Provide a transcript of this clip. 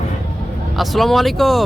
আসসালামু আলাইকুম।